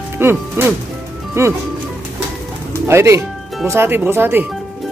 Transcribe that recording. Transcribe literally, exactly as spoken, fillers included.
Hmm, hmm, hmm. Ayo Ti, berusaha Ti, berusaha Ti.